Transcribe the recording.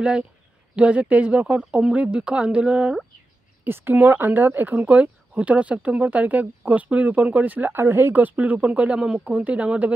জুলাই 2023 বৰ্ষত অমৃত বৃক্ষ আন্দোলনৰ স্কীমৰ আণ্ডাৰত এখনকৈ 17 ছেপ্টেম্বৰ তাৰিখে গছপুলি ৰোপণ কৰিছিলে। আৰু সেই গছপুলি ৰোপণ কৰিলে আমাৰ মুখ্যমন্ত্ৰী ডাঙৰদেৱে।